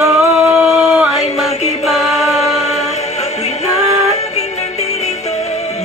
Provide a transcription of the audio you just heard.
Ay mag-iba. Ako'y laging nandito.